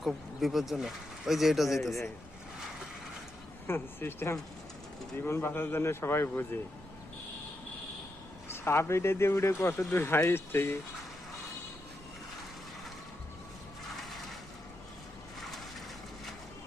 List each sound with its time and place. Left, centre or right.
0.0 s speech: centre
3.7 s speech: left
8.4 s speech: left
13.9 s a sound: centre